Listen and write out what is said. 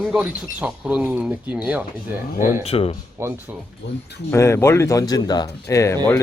원거리 투척 그런 느낌이에요. 이제 원투. 원투. 원투. 네, 멀리 던진다. 예, 멀리.